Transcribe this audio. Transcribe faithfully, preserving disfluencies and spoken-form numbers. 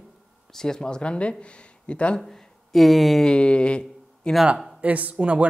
si es más grande y tal. Y, y nada, es una buena.